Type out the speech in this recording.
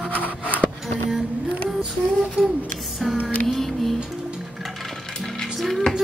하얀 눈 수분기 쌓이니.